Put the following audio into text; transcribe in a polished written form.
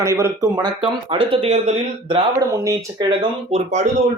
அனைவருக்கும் வணக்கம். அடுத்த தேர்தலில் திராவிட முன்னேற்ற கழகம் ஒரு படுதோல்வி.